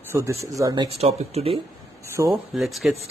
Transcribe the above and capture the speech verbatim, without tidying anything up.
So this is our next topic today. So let's get started.